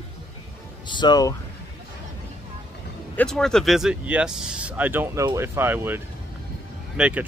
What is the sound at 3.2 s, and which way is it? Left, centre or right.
Speech, centre.